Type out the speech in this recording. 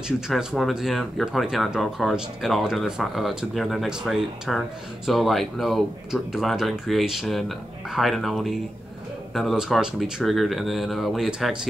You transform into him, your opponent cannot draw cards at all during their next turn. So like no Divine Dragon Creation, Hiden Oni, none of those cards can be triggered. And then when he attacks, he